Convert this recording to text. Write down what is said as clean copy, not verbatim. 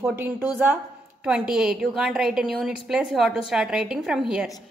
14 2s are 28. You can't write in units place, you have to start writing from here.